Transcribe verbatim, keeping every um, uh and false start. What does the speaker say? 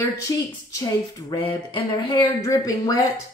Their cheeks chafed red and their hair dripping wet.